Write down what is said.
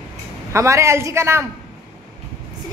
हमारे एलजी का नाम?